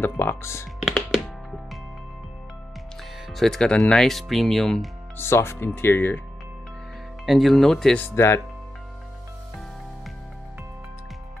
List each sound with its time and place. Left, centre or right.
0.0 s speech: left
0.9 s music: centre
3.3 s speech: centre
5.1 s speech: left
7.2 s speech: centre
8.1 s speech: left